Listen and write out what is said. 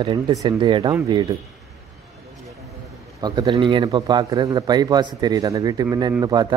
2 send இடம் வீடு. பக்கத்தில் நீங்கள் இப்போ பார்க்குறது இந்த பைபாஸ் தெரியுது. அந்த வீட்டுக்கு முன்ன நின்று பார்த்தா.